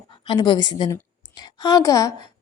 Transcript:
ಅನುಭವಿಸಿದನು. ಆಗ.